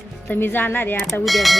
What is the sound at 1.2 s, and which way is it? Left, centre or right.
Speech, centre.